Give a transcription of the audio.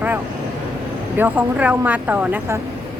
แล้ว เดี๋ยวของเรามาต่อนะคะ